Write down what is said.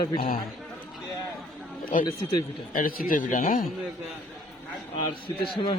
হ্যাঁ। এটা চিতই পিঠা। এটা চিতই পিঠা না? আর শীতের সময়।